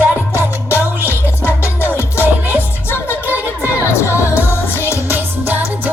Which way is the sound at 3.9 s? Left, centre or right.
Left.